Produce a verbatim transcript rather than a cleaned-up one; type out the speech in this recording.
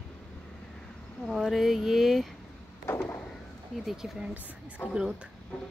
और ये ये देखिए फ्रेंड्स इसकी ग्रोथ।